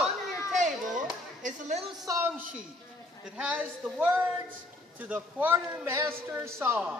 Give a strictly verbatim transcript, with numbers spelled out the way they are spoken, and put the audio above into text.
On your table is a little song sheet that has the words to the Quartermaster song.